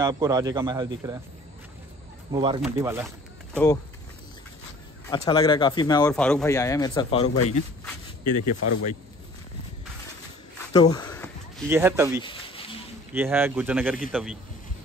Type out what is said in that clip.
आपको राजे का महल दिख रहा है, मुबारक मंडी वाला। तो अच्छा लग रहा है काफ़ी। मैं और फारूक भाई आए हैं, मेरे साथ फारूक भाई हैं, ये देखिए फारूक भाई। तो ये है तवी, ये है गुजरनगर की तवी।